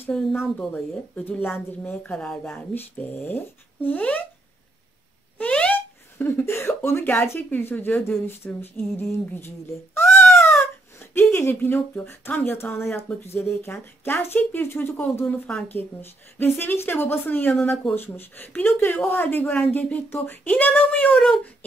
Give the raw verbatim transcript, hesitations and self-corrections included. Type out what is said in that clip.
Davranışlarından dolayı ödüllendirmeye karar vermiş ve ne? Ne? Onu gerçek bir çocuğa dönüştürmüş iyiliğin gücüyle. Aa! Bir gece Pinokyo tam yatağına yatmak üzereyken gerçek bir çocuk olduğunu fark etmiş ve sevinçle babasının yanına koşmuş. Pinokyo'yu o halde gören Geppetto, "İnanamıyorum!